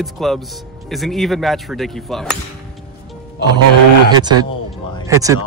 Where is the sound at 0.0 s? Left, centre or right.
Centre.